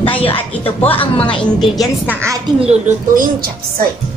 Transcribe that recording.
Tayo at ito po ang mga ingredients ng ating lulutuing chopsuey.